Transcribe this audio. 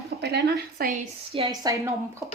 เข้าไปแล้วนะ ใส่ยายใส่นมเข้า